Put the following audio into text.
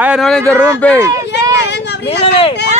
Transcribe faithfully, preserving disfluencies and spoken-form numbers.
Ay, no le interrumpe. Mire.